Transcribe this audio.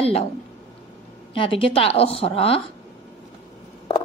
اللون. هذه قطعة أخرى.